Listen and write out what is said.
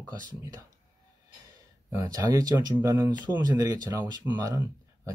같습니다. 자격증을 준비하는 수험생들에게 전하고 싶은 말은.